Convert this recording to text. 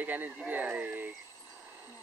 Ikke andet end de der.